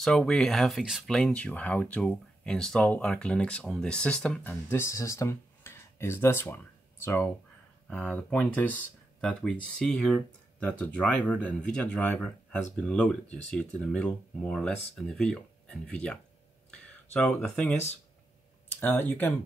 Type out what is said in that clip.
So we have explained you how to install ArcoLinux on this system, and this system is this one. So the point is that we see here that the driver, the NVIDIA driver, has been loaded. You see it in the middle, more or less, in the video, NVIDIA. So the thing is, you can